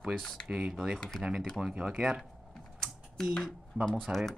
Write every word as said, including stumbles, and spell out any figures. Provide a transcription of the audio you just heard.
Pues eh, lo dejo finalmente con el que va a quedar. Y vamos a ver.